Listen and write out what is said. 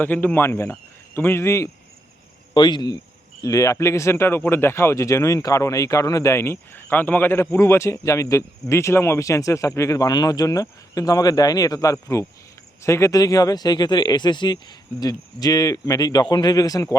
কিন্তু মানবে না। তুমি যদি ওই অ্যাপ্লিকেশানটার ওপরে দেখাও যে জেনুইন কারণ, এই কারণে দেয়নি, কারণ তোমার কাছে একটা প্রুফ আছে যে আমি দিয়েছিলাম OBC NCL certificate বানানোর জন্য, কিন্তু আমাকে দেয়নি, এটা তার প্রুফ। সেই ক্ষেত্রে কী হবে? সেই ক্ষেত্রে এসএসসি যে ডকুমেন্ট ভেরিফিকেশান।